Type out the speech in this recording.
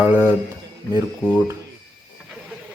हळद, मिरकूट.